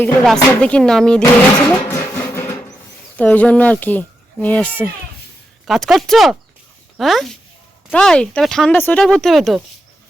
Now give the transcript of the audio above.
এগুলো রাস্তার দিকে নামিয়ে দিয়ে গেছিলো, তো ওই জন্য আর কি নিয়ে এসছে। কাজ করছো? হ্যাঁ তাই, তবে ঠান্ডা সোয়েটার পরতে হবে তো।